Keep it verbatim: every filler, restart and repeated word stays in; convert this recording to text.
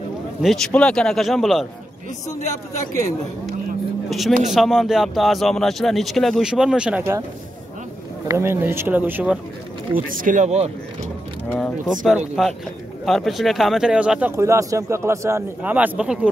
Nechi pul ekan akajon bular? Uch so'm deyapmiz aka endi. uch ming somon deyapti aziz obunachilar. Necha kilo go'shti bor mana shuni aka? Примерно necha kilo go'shti bor? o'ttiz kilo bor. Ko'plar parpichilar kommentariy yozadi, qo'ylar syomka qilasan, hammasi bir xil.